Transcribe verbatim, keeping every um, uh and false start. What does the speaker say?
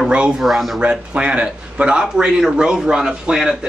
A rover on the red planet, but operating a rover on a planet that